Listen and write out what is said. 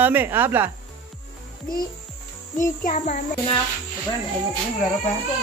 Me habla. Di. Di.